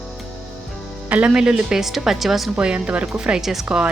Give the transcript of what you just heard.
అల్లం వెల్లుల్లి పేస్ట్ పచ్చివాసన పోయేంత వరకు ఫ్రై చేసుకోవాలి.